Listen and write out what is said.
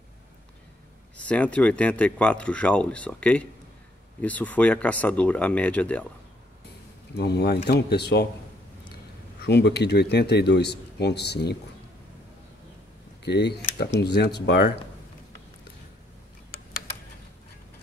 184 joules, ok? Isso foi a caçadora, a média dela. Vamos lá então, pessoal. Chumbo aqui de 82,5, ok? Tá com 200 bar.